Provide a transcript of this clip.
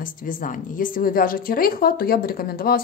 Вязания. Если вы вяжете рыхло, то я бы рекомендовала.